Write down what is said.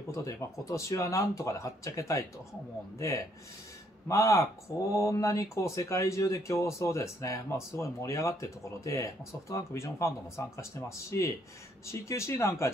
ことで、今年はなんとかではっちゃけたいと思うんで、まあ、こんなにこう世界中で競争ですね、まあ、すごい盛り上がってるところで、ソフトバンクビジョンファンドも参加してますし、CQC なんか。